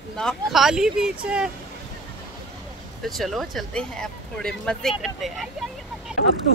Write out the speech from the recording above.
ना खाली बीच है। तो चलो चलते हैं, अब थोड़े मजे करते हैं।